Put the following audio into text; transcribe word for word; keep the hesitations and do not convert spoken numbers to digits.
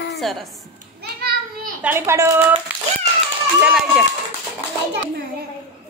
સરસ, તાળી પાડો. ચાલ, આવી જા.